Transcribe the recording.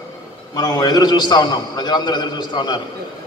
మనం ఎదురు చూస్తూ ఉన్నాం, ప్రజలందరూ ఎదురు చూస్తూ ఉన్నారు.